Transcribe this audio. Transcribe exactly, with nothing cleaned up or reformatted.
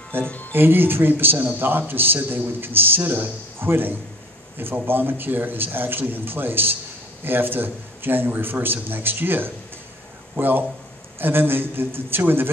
That eighty-three percent of doctors said they would consider quitting if Obamacare is actually in place after January first of next year. Well, and then the, the, the two individuals.